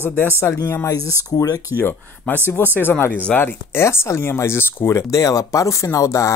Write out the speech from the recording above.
Dessa linha mais escura aqui, ó. Mas se vocês analisarem, essa linha mais escura dela para o final da